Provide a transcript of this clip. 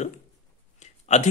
अधिक।